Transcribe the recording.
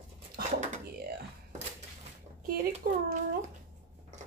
Oh yeah. Get it, girl.